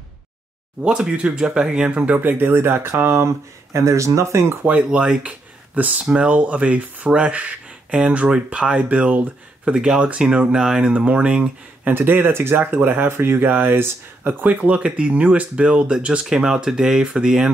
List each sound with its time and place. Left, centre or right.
0.8 s speech: centre; by 4.6 s right
4.8 s speech: centre
5.8 s speech: right
9.8 s speech: centre
11.8 s speech: right; by 17.5 s centre